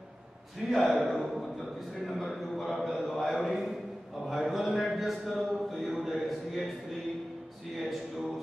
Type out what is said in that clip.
3 iodo, मतलब तीसरे number के ऊपर आप डाल दो आयोडीन। अब हाइड्रोजन एडजस्ट करो तो ये हो जाएगा CH3 CH2।